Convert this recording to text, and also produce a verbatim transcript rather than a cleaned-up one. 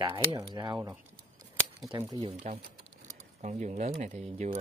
Cải rồi rau rồi ở trong cái vườn trong. Còn vườn lớn này thì dừa.